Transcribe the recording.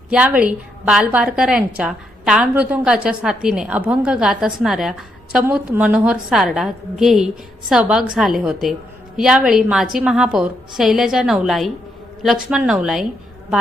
यावेळी बालवारकऱ्यांच्या टाळमृदुंगाच्या साथीने अभंग गात असणाऱ्या चमूत मनोहर सारडा घेही सहभाग झाले होते. यावेळी माजी महापौर शैलजा नवलाई, लक्ष्मण नवलाई.